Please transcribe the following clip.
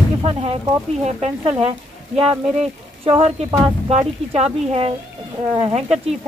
Tiffin है, copy है, pencil है, या मेरे शौहर के पास गाड़ी की चाबी है, हैंकरचीफ।